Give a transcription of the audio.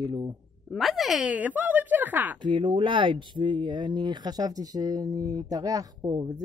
כאילו. מה זה? איפה ההורים שלך? כאילו אולי, בשביל, אני חשבתי שאני אתארח פה וזה.